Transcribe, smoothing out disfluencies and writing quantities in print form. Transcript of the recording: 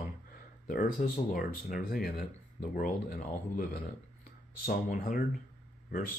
The earth is the Lord's and everything in it, the world and all who live in it. Psalm 100, verse